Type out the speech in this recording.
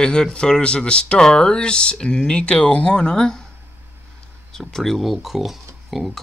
Hood Photos of the Stars, Nico Hoerner. It's a pretty little cool.